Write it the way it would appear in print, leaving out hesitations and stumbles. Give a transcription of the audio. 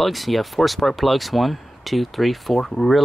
Plugs, you have 4 spark plugs, 1, 2, 3, 4. Really